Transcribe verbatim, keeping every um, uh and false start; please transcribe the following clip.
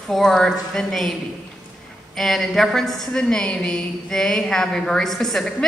For the Navy. And in deference to the Navy, they have a very specific